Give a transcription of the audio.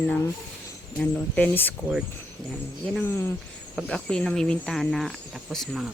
Ng ano, tennis court. Yan. Yan ang pag ako'y namimintana, tapos mga